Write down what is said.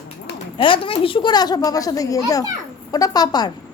হ্যাঁ, তুমি হিসু করে আসো বাবার সাথে গিয়ে, যাও। ওটা পাপার।